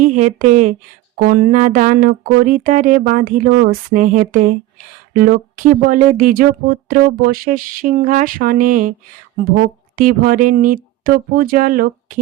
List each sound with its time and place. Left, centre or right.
0.0 s speech: right